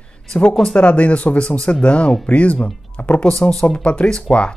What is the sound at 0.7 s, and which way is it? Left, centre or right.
Speech, left.